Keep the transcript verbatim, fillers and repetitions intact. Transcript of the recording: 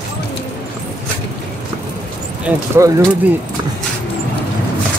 Eto, ljudi.